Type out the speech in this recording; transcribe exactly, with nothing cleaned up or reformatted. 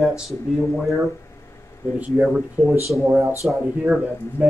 So be aware that if you ever deploy somewhere outside of here, that may